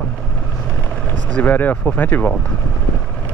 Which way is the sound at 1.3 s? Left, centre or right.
Left.